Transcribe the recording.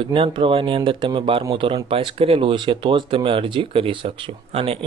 વિજ્ઞાન પ્રવાહની અંદર તમે 12મું ધોરણ પાસ કરેલું હશે તો જ તમે અરજી કરી શકશો. અને